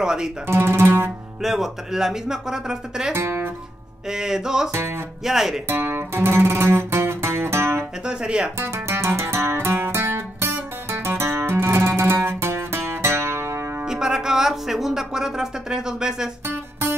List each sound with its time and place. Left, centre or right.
0.0 s speech: centre
0.5 s speech: right
1.4 s speech: centre
3.1 s music: right
4.1 s speech: centre
4.7 s speech: right
5.2 s speech: centre
5.7 s music: right
8.0 s speech: centre
8.5 s music: right
13.8 s speech: centre